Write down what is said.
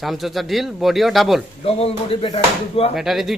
চামচোচা ঢিল, বডিও double. Double body, battery দুটো। Battery.